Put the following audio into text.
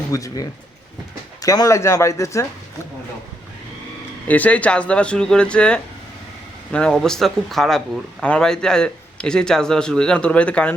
বুঝবি। কেমন লাগছে আমার বাড়িতে এসে? এসেই চার্জ দেওয়া শুরু করেছে, মানে অবস্থা খুব খারাপ ওর। আমার বাড়িতে এসেই চার্জ দেওয়া শুরু করেছে, কারণ তোর বাড়িতে কারেন্ট।